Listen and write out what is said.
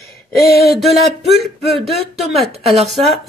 Et de la pulpe de tomate. Alors ça,